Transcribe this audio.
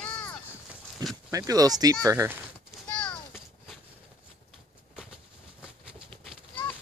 Might be a little steep for her.